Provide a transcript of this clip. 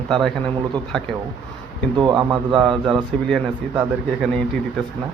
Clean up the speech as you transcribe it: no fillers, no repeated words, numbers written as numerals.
তারা এখানে মূলত থাকেও, কিন্তু আমরা যারা সিভিলিয়ান আছি তাদেরকে এখানে এন্ট্রি দিতেছে না।